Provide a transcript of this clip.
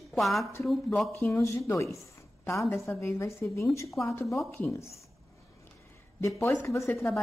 4 bloquinhos de 2, tá? Dessa vez vai ser 24 bloquinhos. Depois que você trabalhar